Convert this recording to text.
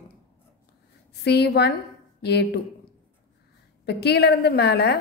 C1 A2. இப்போ கீழேருந்து மேலே.